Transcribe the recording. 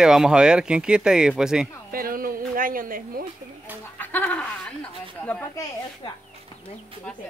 Vamos a ver quién quita y pues sí. Pero un año no es mucho, ¿no? No, porque, o sea, no es que